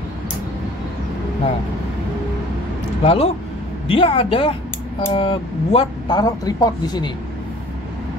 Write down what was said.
Nah, lalu dia ada buat taruh tripod di sini.